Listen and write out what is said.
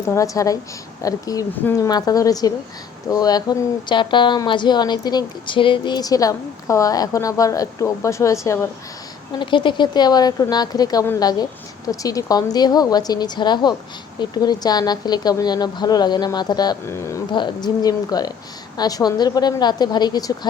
ধরা ছাড়াই আর কি মাথা ধরেছিল। তো এখন চাটা মাঝে অনেক দিনই ছেড়ে দিয়েছিলাম খাওয়া, এখন আবার একটু অভ্যাস হয়েছে আবার, মানে খেতে খেতে আবার একটু না খেলে কেমন লাগে। তো চিনি কম দিয়ে হোক বা চিনি ছাড়া হোক, একটুখানি চা না খেলে কেমন যেন ভালো লাগে না, মাথাটা ঝিমঝিম করে। আর সন্ধ্যের পরে আমি রাতে ভারী কিছু খাই।